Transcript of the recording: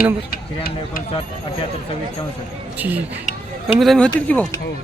Number? 9359782664. ठीक आहे. कमी रमी होतील की भाऊ? हो.